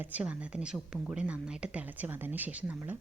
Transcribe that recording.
തിളച്ച് വന്നതിന് ശേഷം ഉപ്പും കൂടി നന്നായിട്ട് തിളച്ച് വന്നതിന് ശേഷം നമ്മൾ